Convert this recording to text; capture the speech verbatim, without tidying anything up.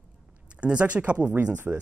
And there's actually a couple of reasons for this.